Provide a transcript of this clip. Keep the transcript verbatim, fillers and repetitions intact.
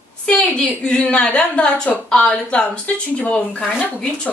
Sevdiği ürünlerden daha çok ağırlıklı almıştır. Çünkü babamın karnı bugün çok